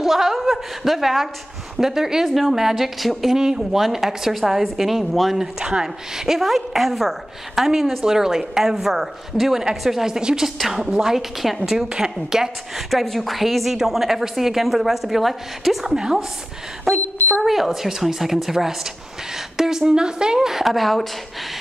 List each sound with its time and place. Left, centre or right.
0.0 s a sound: centre
1.8 s a woman's voice: centre
5.4 s a woman's voice: centre
6.2 s a woman's voice: centre
12.9 s speech: centre
15.8 s a woman's voice: centre
17.5 s a woman's voice: centre
20.3 s speech: centre